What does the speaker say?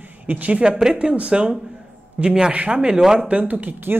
E tive a pretensão de me achar melhor, tanto que quis.